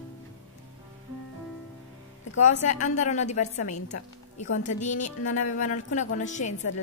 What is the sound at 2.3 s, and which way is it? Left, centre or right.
Speech, centre.